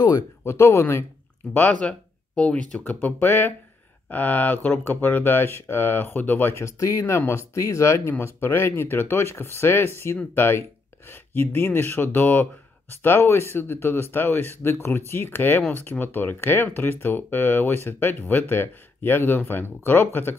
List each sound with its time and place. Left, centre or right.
0.4 s speech: left
1.5 s speech: centre